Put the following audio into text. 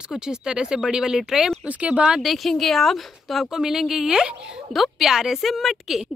कुछ इस तरह से बड़ी वाली ट्रे। उसके बाद देखेंगे आप तो आपको मिलेंगे ये दो प्यारे से मटके।